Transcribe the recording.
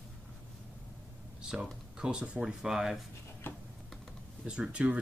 So cos of 45 is root 2 over